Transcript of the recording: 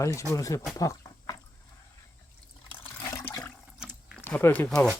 많이 집어넣으세요. 팍팍. 아빠 이렇게 봐봐.